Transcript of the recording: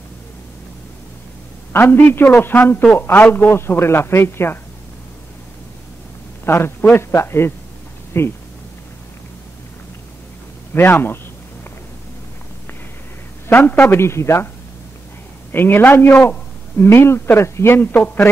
¿Han dicho los santos algo sobre la fecha? La respuesta es sí. Veamos. Santa Brígida, en el año 1303.